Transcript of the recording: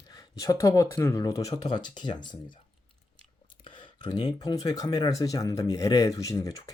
이 셔터 버튼을 눌러도 셔터가 찍히지 않습니다. 그러니 평소에 카메라를 쓰지 않는다면 L에 두시는 게 좋겠죠.